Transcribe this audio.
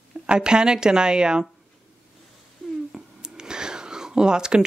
I panicked and I lost control.